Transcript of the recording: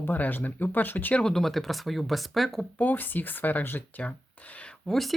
Обережним і в першу чергу думати про свою безпеку по всіх сферах життя. В усіх.